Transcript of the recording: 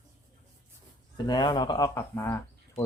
เสร็จแล้วเราก็เอากลับมา